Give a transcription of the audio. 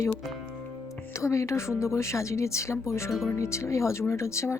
হোক, তো আমি এটা সুন্দর করে সাজিয়ে নিচ্ছিলাম, পরিষ্কার করে নিচ্ছিলাম। এই হজমোলাটা হচ্ছে আমার।